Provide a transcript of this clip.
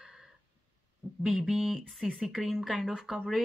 BB CC cream kind of coverage.